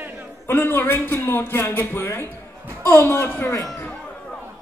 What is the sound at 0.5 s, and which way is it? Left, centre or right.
A man's voice, left.